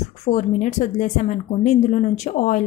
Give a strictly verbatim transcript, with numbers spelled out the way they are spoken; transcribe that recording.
Four minutes వదిలేసామనుకోండి, ఇందులో నుంచి oil.